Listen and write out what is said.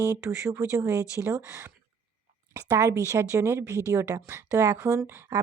টুসু পুজো হয়েছিল তার বিসর্জনের ভিডিওটা। তো এখন।